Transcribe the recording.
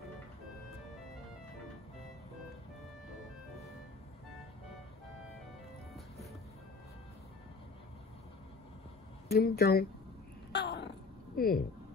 ねむちゃん。うん。